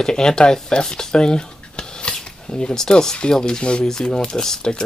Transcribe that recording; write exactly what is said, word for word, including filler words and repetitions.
Like an anti-theft thing. I mean, you can still steal these movies even with this sticker.